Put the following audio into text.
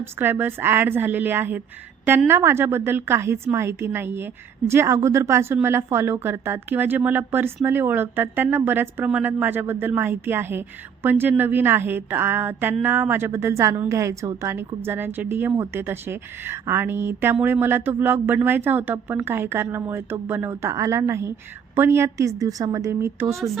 Subscribers add झालेले आहेत, त्यांना माझ्याबद्दल काहीच माहिती नाही आहे. जे अगोदरपासून मला फॉलो करतात किंवा जे मला पर्सनली ओळखतात त्यांना बऱ्याच प्रमाणात माझ्याबद्दल माहिती आहे, पण जे नवीन आहेत त्यांना माझ्याबद्दल जाणून घ्यायचं होतं आणि खूप जणांचे DM होते तसे, आणि त्यामुळे मला तो व्लॉग बनवायचा होता, पण काही कारणामुळे तो बनवता आला नाही. पण या 30 दिवसामध्ये मी तो सुद्धा.